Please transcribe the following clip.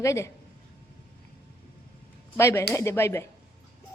કહી દે bye bye, કહી દે bye bye.